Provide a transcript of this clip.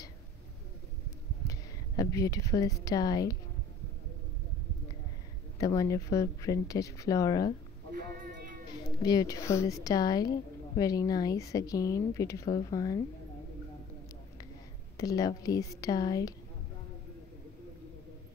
A beautiful style. The wonderful printed floral. Beautiful style. Very nice again, beautiful one. The lovely style.